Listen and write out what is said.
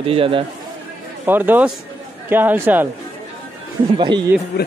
ही ज़्यादा। और दोस्त क्या हाल चाल? भाई ये पूरा।